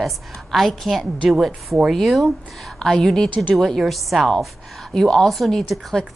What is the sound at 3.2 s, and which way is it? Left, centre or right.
Speech, left.